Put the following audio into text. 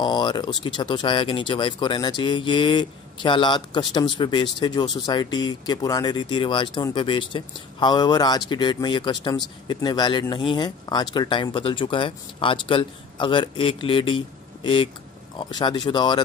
और उसकी छतो छाया के नीचे वाइफ को रहना चाहिए। ये ख्यालात कस्टम्स पे बेस्ड थे, जो सोसाइटी के पुराने रीति रिवाज थे उन पे बेस्ड थे। हाउएवर आज की डेट में ये कस्टम्स इतने वैलिड नहीं हैं। आजकल टाइम बदल चुका है। आजकल अगर एक लेडी, एक शादीशुदा औरत।